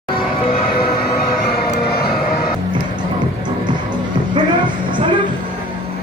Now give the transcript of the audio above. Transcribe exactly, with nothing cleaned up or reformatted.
Salute.